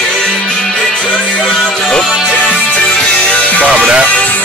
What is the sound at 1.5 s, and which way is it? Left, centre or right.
Music, centre.